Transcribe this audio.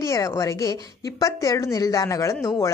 ವರೆಗೆ 22 ನಿಲ್ದಾಣಗಳನ್ನು.